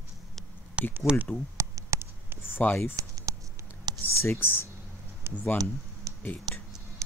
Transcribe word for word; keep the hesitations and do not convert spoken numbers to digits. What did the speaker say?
equal to five six one eight.